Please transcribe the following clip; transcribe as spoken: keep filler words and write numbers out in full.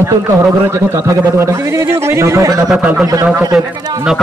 उनका हरोबरो चेको कथा के बात नपाय नपाय तालमेल बनाव कते।